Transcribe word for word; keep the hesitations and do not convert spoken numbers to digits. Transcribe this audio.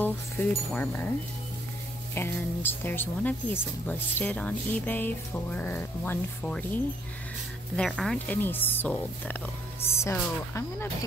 Food warmer, and there's one of these listed on eBay for one forty. There aren't any sold though, so I'm gonna pick